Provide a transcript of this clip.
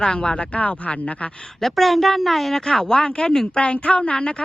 รางวาละ 9,000 นะคะ และแปลงด้านในนะคะ ว่างแค่1แปลงเท่านั้นนะคะ